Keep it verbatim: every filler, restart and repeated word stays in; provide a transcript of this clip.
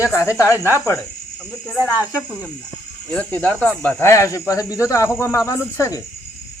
એક હાથે તાળી ના પડે. અમે તે દાડે આવશે પૂનમના. એ તો તેદાર તો બધાય આવશે, પાછા બીજો તો આખું કામ આવવાનું જ છે કે.